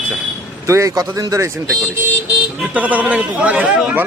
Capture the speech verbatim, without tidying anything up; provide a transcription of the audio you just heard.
আচ্ছা, তুই এই কতদিন ধরে এই চিন্তা করিস? মিথ্যা কথা বলে না কিন্তু। বল।